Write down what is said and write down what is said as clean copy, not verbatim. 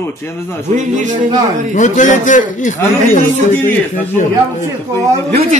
Я не знаю, що Вы лишнее не говорите. Ну это их А ну, дело, это интересно, что Я вообще Люди.